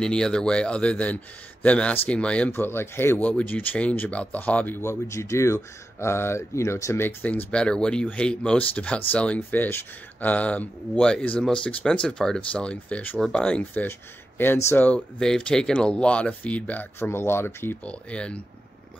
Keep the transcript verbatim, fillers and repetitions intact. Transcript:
Any other way other than them asking my input, like, hey, what would you change about the hobby? What would you do, uh, you know, to make things better? What do you hate most about selling fish? Um, what is the most expensive part of selling fish or buying fish? And so they've taken a lot of feedback from a lot of people, and